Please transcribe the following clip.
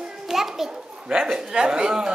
Rabbit. Rabbit. Rabbit.